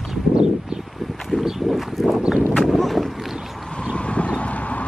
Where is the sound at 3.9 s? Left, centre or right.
Left.